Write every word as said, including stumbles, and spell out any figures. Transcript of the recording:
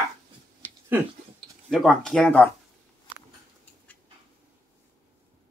เดี๋ยวก่อนเคลียร์กันก่อน